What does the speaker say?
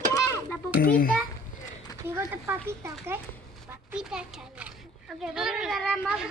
La papita. Digo de papita, ¿ok? Papita chaya. Ok, vamos a agarrar más.